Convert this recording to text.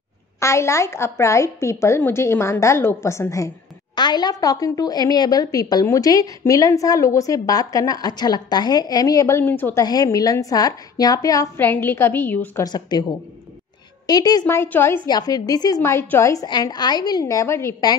I like upright people, मुझे ईमानदार लोग पसंद हैं। I love talking to amiable people, मुझे मिलनसार लोगों से बात करना अच्छा लगता है। एमिएबल मीन्स होता है मिलनसार, यहाँ पे आप फ्रेंडली का भी यूज़ कर सकते हो। It is my choice या फिर this is my choice and I will never repent.